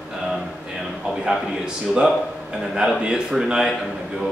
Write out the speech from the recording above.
And I'll be happy to get it sealed up. And then that'll be it for tonight. I'm gonna go